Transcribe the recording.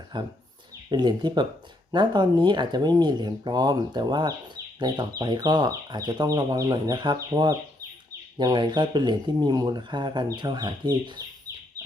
ครับ เป็นเหรียญที่แบบณตอนนี้อาจจะไม่มีเหรียญปลอม แต่ว่าในต่อไปก็อาจจะต้องระวังหน่อยนะครับ เพราะว่า ยังไงก็เป็นเหรียญที่มีมูลค่าการเช่าหาที่